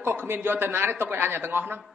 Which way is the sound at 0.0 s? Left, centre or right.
Right.